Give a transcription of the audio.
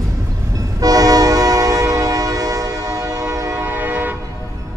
(no speech)